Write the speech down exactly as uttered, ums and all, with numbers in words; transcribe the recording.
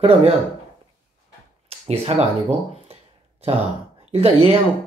그러면 이게 사가 아니고, 자, 일단 얘 한번.